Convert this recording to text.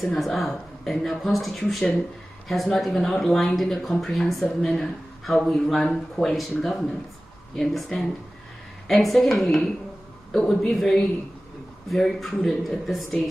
Us up, and our constitution has not even outlined in a comprehensive manner how we run coalition governments. You understand? And secondly, it would be very, very prudent at this stage.